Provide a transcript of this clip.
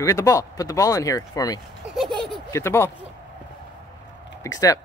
Go get the ball. Put the ball in here for me. Get the ball. Big step.